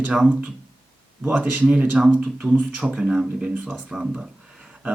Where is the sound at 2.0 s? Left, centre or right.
Centre.